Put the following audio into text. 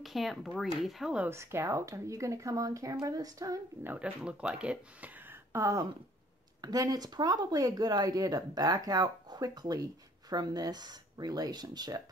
Can't breathe. Hello, Scout. Are you going to come on camera this time? No, it doesn't look like it. Then it's probably a good idea to back out quickly from this relationship.